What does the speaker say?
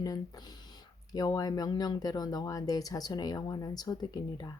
이는 여호와의 명령대로 너와 네 자손의 영원한 소득이니라.